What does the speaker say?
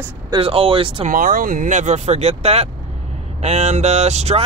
There's always tomorrow, never forget that. And strive.